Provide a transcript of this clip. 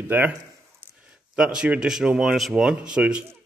There. That's your additional -1. So it's